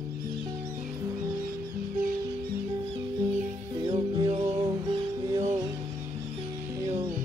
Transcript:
بیا بیا بیا بیا.